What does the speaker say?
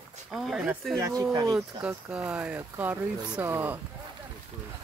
Ах ты вот какая корыца.